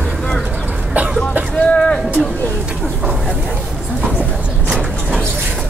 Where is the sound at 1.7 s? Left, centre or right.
Left.